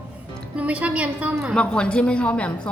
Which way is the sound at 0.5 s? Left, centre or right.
Centre.